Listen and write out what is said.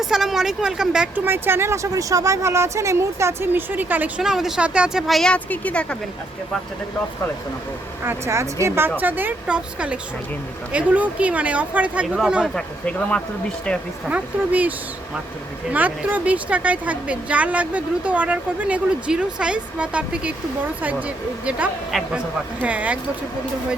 আসসালামু আলাইকুম, welcome back to my channel. আশা করি সবাই ভালো আছেন। এই মুহূর্তে আছে মিশরি কালেকশন, আমাদের সাথে আছে ভাইয়া। আজকে কি দেখাবেন? আজকে বাচ্চাদের টপস কালেকশন আপু। আচ্ছা, আজকে বাচ্চাদের টপস কালেকশন। হ্যাঁ, গেঞ্জি টপস। এগুলো কি মানে অফারে থাকবে? কোনো এগুলো অফারে থাকতেছে, এগুলো মাত্র 20 টাকা পিস থাকছে। মাত্র 20? মাত্র 20। মাত্র 20 টাকায় থাকবে। যার লাগবে দ্রুত অর্ডার করবেন। এগুলো জিরো সাইজ বা তার থেকে একটু বড় সাইজ যেটা 1 বছর বাচ্চা। হ্যাঁ, 1 বছর পর্যন্ত হয়ে।